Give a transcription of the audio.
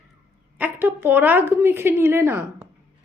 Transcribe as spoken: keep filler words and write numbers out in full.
একটা পরাগ মেখে নিলে না।